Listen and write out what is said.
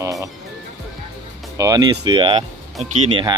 อ๋อ นี่เสือ เมื่อกี้นี่หา